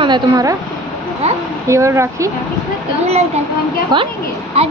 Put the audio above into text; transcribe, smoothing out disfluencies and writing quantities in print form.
है तुम्हारा ये वाला राखी? कौन?